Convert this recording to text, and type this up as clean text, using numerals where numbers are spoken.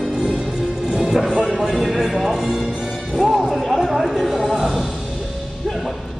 どこにも行けねえぞ。ボートに穴が開いてるからな。